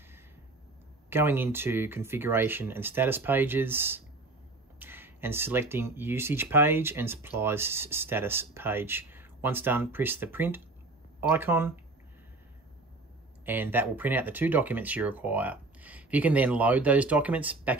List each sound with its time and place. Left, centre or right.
1.1 s speech: centre
13.5 s speech: centre